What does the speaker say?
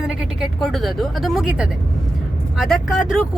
ಜನಕ್ಕೆ ಟಿಕೆಟ್ ಕೊಡುದು, ಅದು ಮುಗೀತದೆ. ಅದಕ್ಕಾದರೂ.